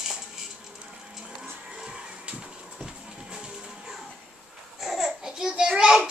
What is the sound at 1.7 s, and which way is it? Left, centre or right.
Music, right.